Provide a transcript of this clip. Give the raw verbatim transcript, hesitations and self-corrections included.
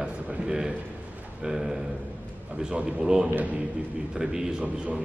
Perché eh, ha bisogno di Bologna, di, di, di Treviso, ha bisogno.